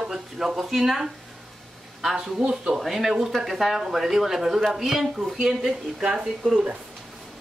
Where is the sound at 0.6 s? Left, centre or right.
Centre.